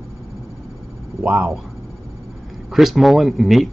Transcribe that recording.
Wow. Chris Mullin, Nate